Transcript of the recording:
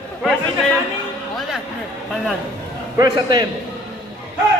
First attempt. Okay na. First attempt.